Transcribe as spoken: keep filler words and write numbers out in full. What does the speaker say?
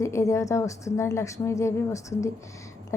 ఏ దేవత వస్తుందని లక్ష్మీదేవి వస్తుంది.